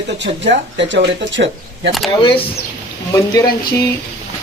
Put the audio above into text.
येतं छज्जा, त्याच्यावर येतं छत. त्यावेळेस मंदिरांची.